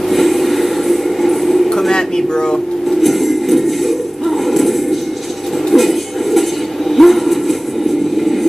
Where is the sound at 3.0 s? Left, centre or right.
Centre.